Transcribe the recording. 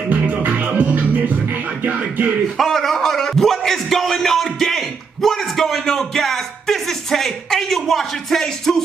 Nigga, I'm on a mission. I gotta get it. Hold on, hold on. What is going on, gang? What is going on, guys? This is Tay, and you're watching Tay's 2